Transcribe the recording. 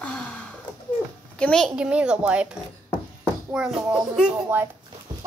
Give me the wipe. Where in the world is the wipe?